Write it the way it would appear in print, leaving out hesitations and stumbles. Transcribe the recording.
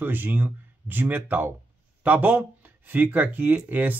Estojinho de metal. Tá bom? Fica aqui.